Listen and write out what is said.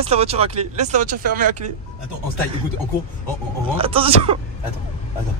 Laisse la voiture à clé, laisse la voiture fermée à clé. Attends, en style, écoute, on court, on rentre. Attention. Attends, attends.